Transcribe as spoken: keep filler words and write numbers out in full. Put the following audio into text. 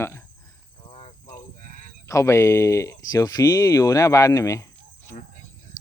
เข้าไปเซลฟี่อยู่หน้าบ้านนี่ไหม